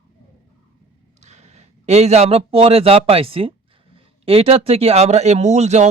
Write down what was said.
এই যে আমরা পরে যা পাইছি, এইটার থেকে আমরা এই মূল যে।